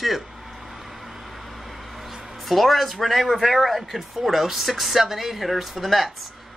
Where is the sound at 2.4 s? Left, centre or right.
Centre.